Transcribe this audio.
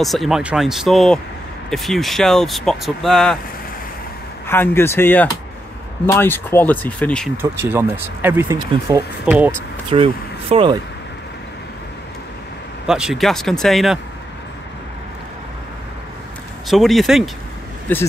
Else that you might try and store. A few shelves spots up there, hangers here. Nice quality finishing touches on this. Everything's been thought through thoroughly. That's your gas container. So what do you think? This is